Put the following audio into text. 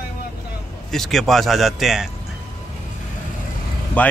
इसके पास आ जाते हैं। भाई।